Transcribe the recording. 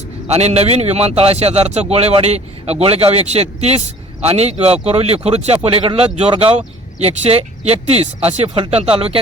आणि नवीन विमानतळाशेजारचं गोळेवाडी गोळेगाव 130 आणि कुरोली खुर्दच्या पलीकडलं जोरगाव 131 असे फलटण तालुक्यात.